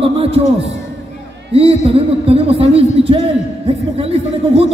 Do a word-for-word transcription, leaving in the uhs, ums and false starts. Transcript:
Machos. Y tenemos, tenemos a Luis Michel, ex vocalista de Conjunto.